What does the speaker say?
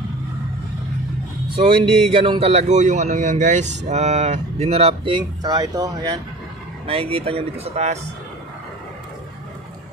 So hindi ganun kalago yung ano yan guys, dinarafting. Saka ito, ayan, nakikita nyo dito sa taas.